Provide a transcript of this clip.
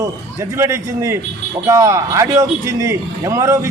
Judgement ఇచ్చింది, ఒక ఆడియోకి ఇచ్చింది, ఎంఆర్ఓకి.